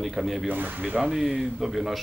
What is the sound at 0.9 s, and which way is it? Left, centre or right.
A man's voice, centre.